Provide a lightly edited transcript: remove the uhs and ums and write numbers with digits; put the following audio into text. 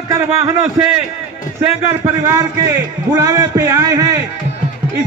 कर वाहनों से सेंगर परिवार के बुलावे पे आए हैं।